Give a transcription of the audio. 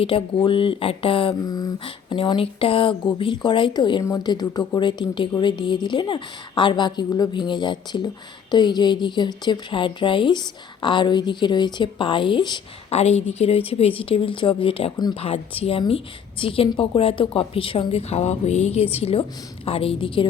এটা গোল একটা মানে অনেকটা গভীর কড়াই তো, এর মধ্যে দুটো করে তিনটে করে দিয়ে দিলে না আর বাকিগুলো ভেঙে যাচ্ছিলো। তো এই যে এইদিকে হচ্ছে ফ্রায়েড রাইস, আর ওইদিকে রয়েছে পায়েস, আর এইদিকে রয়েছে ভেজিটেবিল চপ, যেটা এখন ভাজছি আমি। চিকেন পকোড়া তো কফির সঙ্গে খাওয়া হয়েই গেছিলো। আর এইদিকে।